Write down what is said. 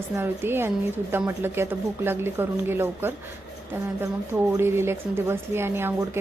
बसणार होती आणि सुद्धा म्हटलं की आता भूक लागली, करून घे लवकर. त्यानंतर मग थोडी रिलॅक्समध्ये बसली आणि आंघोळ.